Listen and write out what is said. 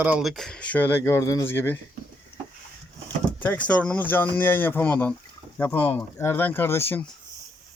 Aldık. Şöyle gördüğünüz gibi. Tek sorunumuz canlı yayın yapamamak. Erden kardeşin.